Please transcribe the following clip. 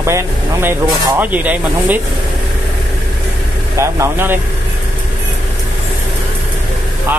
Ben, hôm nay rùa thỏ gì đây mình không biết. Tại ông nội nó đi.